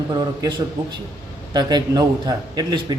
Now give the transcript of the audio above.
વાળો કેશોદ પૂગશે ત્યાં કંઈક નવું થાય એટલી સ્પીડ.